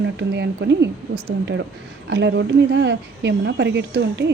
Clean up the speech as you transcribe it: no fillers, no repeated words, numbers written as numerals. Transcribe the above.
ఉన్నట్టుంది అనుకుని వస్తూ ఉంటాడు. అలా రోడ్డు మీద యమున పరిగెడుతూ ఉంటే.